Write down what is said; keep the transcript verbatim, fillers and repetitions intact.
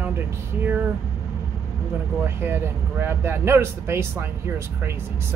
In here, I'm gonna go ahead and grab that. Notice the baseline here is crazy. So.